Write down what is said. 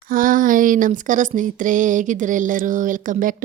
Hi, ನಮಸ್ಕಾರ ಸ್ನೇಹಿತರೆ, ಹೇಗಿದ್ದೀರ ಎಲ್ಲರೂ? Welcome back to.